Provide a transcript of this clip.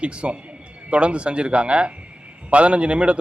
கிக்ஸும் தொடர்ந்து செஞ்சுருக்காங்க. 15 நிமிடத்துக்கு.